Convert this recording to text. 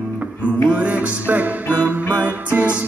Who would expect the mighty